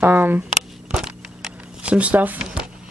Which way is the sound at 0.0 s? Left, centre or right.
Right.